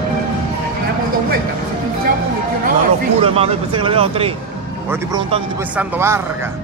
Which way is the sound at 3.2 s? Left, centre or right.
Centre.